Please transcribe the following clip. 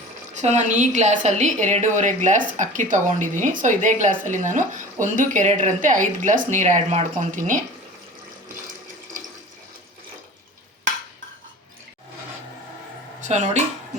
So ನಾನು ಈ ಗ್ಲಾಸಲ್ಲಿ 2.5 glass ಅಕ್ಕಿ ತೊಗೊಂಡಿದ್ದೀನಿ. ಸೊ ಇದೇ ಗ್ಲಾಸಲ್ಲಿ ನಾನು 1 ಎರಡರಂತೆ 5 ಗ್ಲಾಸ್ ನೀರು ಆ್ಯಡ್ ಮಾಡ್ಕೊತೀನಿ. ಸೊ ನೋಡಿ.